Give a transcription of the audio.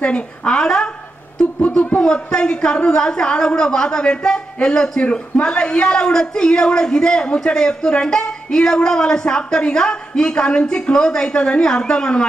అని ఆడ తుప్పు తుప్పు మొత్తానికి కర్రు కాల్చి ఆడ కూడా వాత పెడితే వెళ్ళొచ్చిర్రు. మళ్ళీ ఇవాళ కూడా వచ్చి ఈడ కూడా ఇదే ముచ్చట చెప్తుర్రు. అంటే ఈడ కూడా వాళ్ళ చాప్టర్ ఇక ఈ కాడ నుంచి క్లోజ్ అవుతుందని అర్థం అనమాట.